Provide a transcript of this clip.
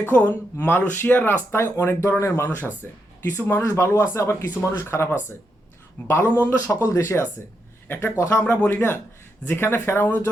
এখন মালয়েশিয়ার রাস্তায় অনেক ধরনের মানুষ আছে, কিছু মানুষ ভালো আছে, আবার কিছু মানুষ খারাপ আছে। ভালো মন্দ সকল দেশে আছে। একটা কথা আমরা বলি না, যেখানে ফেরাউনের।